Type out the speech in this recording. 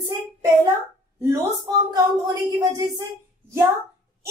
से, पहला low sperm count होने की वजह से या।